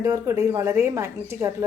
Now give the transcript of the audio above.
രണ്ടുപേർക്കും ഇടയിൽ വളരെ മാഗ്നറ്റിക് ആയിട്ടുള്ള.